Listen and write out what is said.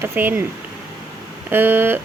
เออ